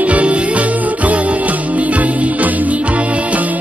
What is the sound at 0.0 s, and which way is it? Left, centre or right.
Music, right.